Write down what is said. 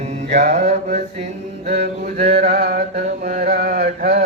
Punjab Sindh Gujarat Maratha.